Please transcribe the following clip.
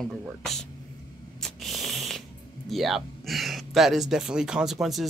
Works. Yeah, that is definitely consequences.